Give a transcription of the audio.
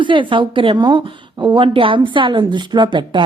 చూసే సౌకర్యము వంటి అంశాలను దృష్టిలో పెట్టాలి.